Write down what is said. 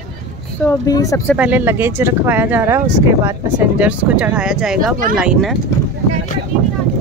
तो अभी सबसे पहले लगेज रखवाया जा रहा है, उसके बाद पैसेंजर्स को चढ़ाया जाएगा, वो लाइन है।